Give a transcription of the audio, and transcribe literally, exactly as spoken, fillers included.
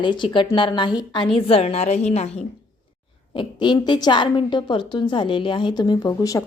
चिकटणार नाही आणि जळणारही नाही. एक तीन ते चार मिनटं परतून झालेले आहे, तुम्ही बघू शकता.